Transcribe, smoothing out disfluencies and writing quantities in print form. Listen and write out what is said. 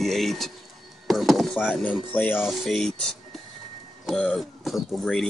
8, purple platinum playoff 8, purple gradient.